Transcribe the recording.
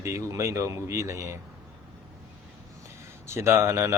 သည်ဟု မိန့်တော်မူပြီးလျှင်၊ ချစ်သားအာနန္ဒာ။